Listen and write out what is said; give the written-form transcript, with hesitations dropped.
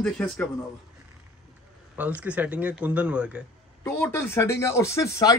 देखिए इसका बना हुआ। पर्ल्स की सेटिंग है, कुंदन वर्क है, टोटल सेटिंग है और सिर्फ साइड।